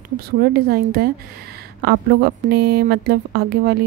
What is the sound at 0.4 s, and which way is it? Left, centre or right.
A woman's voice, right.